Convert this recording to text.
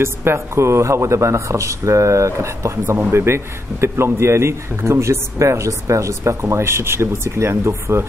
J'espère que ها هو دابا أنا خرجت كنحطو حمزة mon bébé الدبلوم ديالي، قلت لهم j'espère, j'espère, j'espère que ما غيشدش les boutiques اللي عنده في.